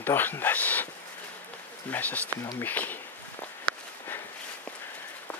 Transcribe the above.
Ντόντας μέσα στην ομίχλη.